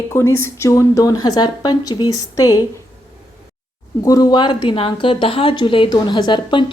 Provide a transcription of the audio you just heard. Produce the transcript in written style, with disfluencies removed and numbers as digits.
19 जून 2025 ते गुरुवार दिनांक 10 जुलै 2025.